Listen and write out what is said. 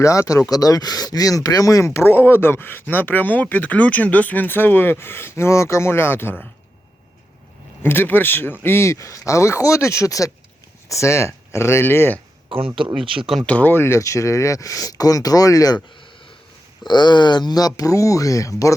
Акумулятору, коли він прямим проводом напряму підключений до свинцевого акумулятора. І тепер а виходить, що це реле, чи контролер, чи реле, контролер напруги.